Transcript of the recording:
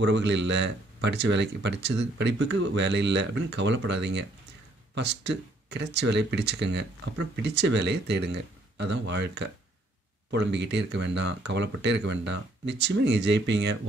உறவுகள் இல்லை, படித்த வேலைக்கு படித்தது படிப்புக்கு வேலை இல்லை அப்படின்னு கவலைப்படாதீங்க. ஃபஸ்ட்டு கிடைச்ச வேலையை பிடிச்சிக்கங்க, அப்புறம் பிடிச்ச வேலையை தேடுங்க. அதுதான் வாழ்க்கை. புலம்பிக்கிட்டே இருக்க வேண்டாம், கவலைப்பட்டே இருக்க வேண்டாம். நிச்சயமாக நீங்கள் ஜெயிப்பீங்க.